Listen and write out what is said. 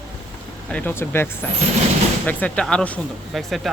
আর এটা হচ্ছে back side, back সাইডটা আরও সুন্দর, ব্যাক সাইডটা।